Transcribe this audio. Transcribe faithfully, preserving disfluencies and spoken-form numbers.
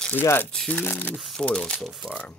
We got two foils so far.